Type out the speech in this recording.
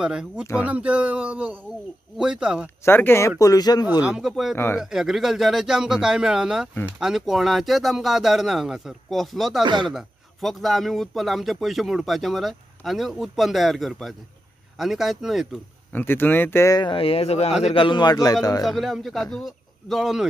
मरे, उत्पन्न आमचें वयता. सारकें हें पोल्युशन फूल. आमकां पळय एग्रीकल्चराचें आमकां कांय मेळना आनी कोणाचेच आमकां आदार ना हांगासर, कसलोच आदार ना. फक्त आमी उत्पन्न आमचे पयशे मोडपाचे मरे आनी उत्पन्न तयार करपाचें आनी कांयच ना हितून. आनी तितूनय ते हे सगळें हांगासर घालून वाट लायता. सगळे आमचे काजू जळोन.